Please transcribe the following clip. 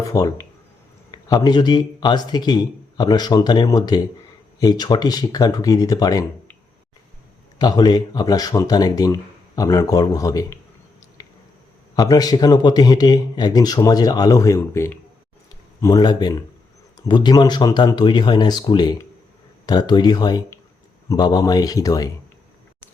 ফল। আপনি যদি আজ থেকেই আপনার সন্তানের মধ্যে এই ছটি শিক্ষা ঢুকিয়ে দিতে পারেন, তাহলে আপনার সন্তান একদিন আপনার গর্ব হবে। আপনার শেখানো পথে হেঁটে একদিন সমাজের আলো হয়ে উঠবে। মনে রাখবেন, বুদ্ধিমান সন্তান তৈরি হয় না স্কুলে, তারা তৈরি হয় বাবা মায়ের হৃদয়ে।